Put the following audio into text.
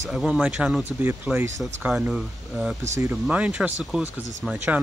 I want my channel to be a place that's kind of pursuit of my interests, of course, because it's my channel.